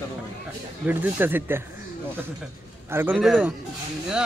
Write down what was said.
Video দিতে। আর কোন video?